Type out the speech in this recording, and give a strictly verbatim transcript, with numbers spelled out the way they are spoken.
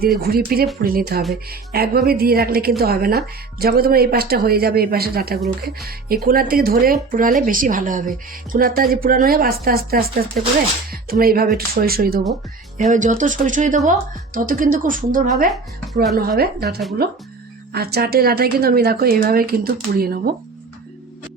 দিয়ে ঘুরিয়ে ফিরে পুড়ে নিতে হবে। একভাবে দিয়ে রাখলে কিন্তু হবে না। যখন তোমার এই পাশটা হয়ে যাবে, এই পাশের ডাঁটাগুলোকে এই কোনার থেকে ধরে পোড়ালে বেশি ভালো হবে। কোনারটা যে পোড়ানো হয়ে যাবে, আস্তে আস্তে আস্তে আস্তে করে তোমরা এইভাবে একটু সই সই দেবো। এভাবে যত সই সই দেবো তত কিন্তু খুব সুন্দরভাবে পোড়ানো হবে ডাঁটাগুলো। আর চাটের ডাঁটায় কিন্তু আমি দেখো এইভাবে কিন্তু পুড়িয়ে নেবো।